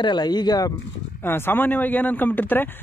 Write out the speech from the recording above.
ಅಲ್ಲ, ಈಗ ಸಾಮಾನ್ಯವಾಗಿ ಏನು ಅನ್ಕೊಂಡ್ಬಿಟ್ಟಿರ್ತಾರೆ.